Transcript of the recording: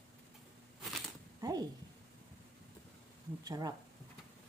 Ay, ang sarap.